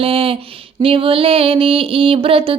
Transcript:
నీవు లేని ఈ బ్రతుకు.